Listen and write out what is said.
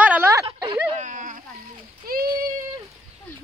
เอารถ